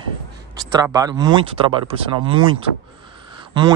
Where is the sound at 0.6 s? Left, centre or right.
Centre.